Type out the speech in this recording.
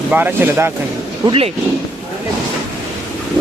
1200ला 10 कमी. कुठले?